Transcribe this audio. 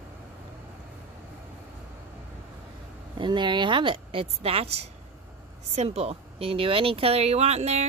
And there you have it. It's that simple. You can do any color you want in there.